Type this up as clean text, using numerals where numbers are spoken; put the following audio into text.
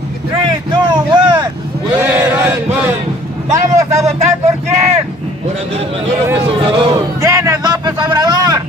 3, 2, 1. ¡Fuera el PAN! ¿Vamos a votar por quién? Por Andrés Manuel López Obrador. ¿Quién es López Obrador?